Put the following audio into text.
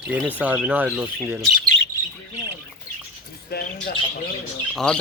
Yeni sahibine hayırlı olsun diyelim. Üstlerini de kapatın. Abi.